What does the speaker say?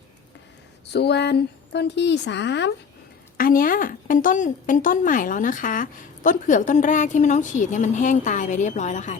ส่วนต้นที่3อันเนี้ยเป็นต้นใหม่แล้วนะคะ ต้นเผือกต้นแรกที่แม่น้องฉีดเนี่ยมันแห้งตายไปเรียบร้อยแล้วค่ะ